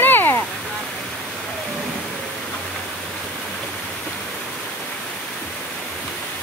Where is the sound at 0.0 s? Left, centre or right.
Left.